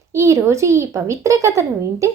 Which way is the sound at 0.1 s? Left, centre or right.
Right.